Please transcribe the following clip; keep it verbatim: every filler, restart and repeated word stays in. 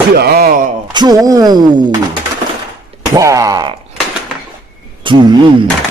啪，九，八，九。